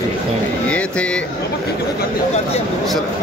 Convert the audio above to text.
ये थे।